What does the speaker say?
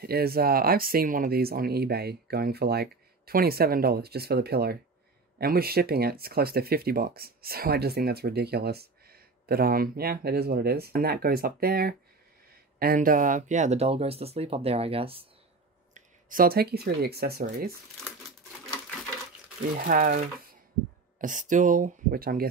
is I've seen one of these on eBay going for like $27 just for the pillow. And with shipping, it's close to 50 bucks. So I just think that's ridiculous. But yeah, it is what it is. And that goes up there. And yeah, the doll goes to sleep up there, I guess. So I'll take you through the accessories. We have a stool, which I'm guessing